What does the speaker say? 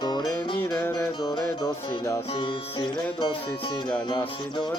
Do, re, mi, re, re, do, re, do, si, la, si, si, re, do, si, si, la, la, si, do,